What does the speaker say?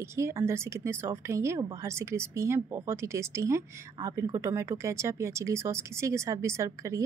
देखिए अंदर से कितने सॉफ्ट हैं ये और बाहर से क्रिस्पी हैं, बहुत ही टेस्टी हैं। आप इनको टोमेटो केचप या चिली सॉस किसी के साथ भी सर्व करिए।